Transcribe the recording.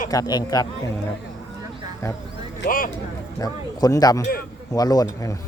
กัดแองกัดนะครับ ครับ ครับขนดำหัวโล้น